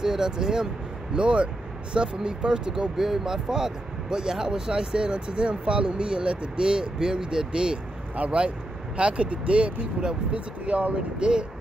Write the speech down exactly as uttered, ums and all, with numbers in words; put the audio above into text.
Said unto him, Lord, suffer me first to go bury my father. But Yahawashi said unto them, follow me and let the dead bury their dead. All right. How could the dead people that were physically already dead